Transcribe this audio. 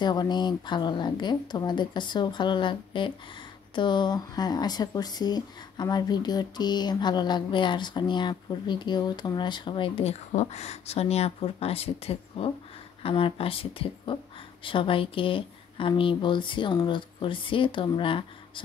অনেক ভালো লাগে, তোমাদের কাছেও ভালো লাগবে। তো হ্যাঁ, আশা করছি আমার ভিডিওটি ভালো লাগবে। আর সোনিয়া আপুর ভিডিও তোমরা সবাই দেখো, সোনিয়া আপুর পাশে থেকো, আমার পাশে থেকো। সবাইকে আমি বলছি, অনুরোধ করছি, তোমরা।